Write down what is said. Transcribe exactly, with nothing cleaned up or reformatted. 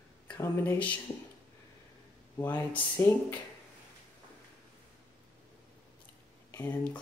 combination, wide sink, and